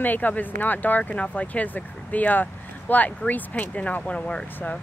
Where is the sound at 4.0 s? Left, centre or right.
Centre.